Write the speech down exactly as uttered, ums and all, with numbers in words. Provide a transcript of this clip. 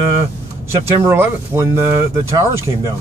Uh, September eleventh, when the, the towers came down.